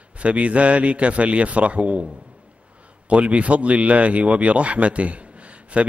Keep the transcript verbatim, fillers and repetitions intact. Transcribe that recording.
فبذلك فليفرحوا. قل بفضل الله وبرحمته.